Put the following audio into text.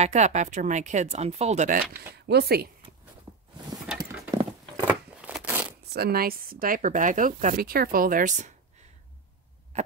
Back up after my kids unfolded it. We'll see. It's a nice diaper bag. Oh, gotta be careful. There's a